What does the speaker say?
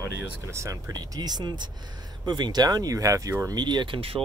Audio is going to sound pretty decent. Moving down, you have your media control.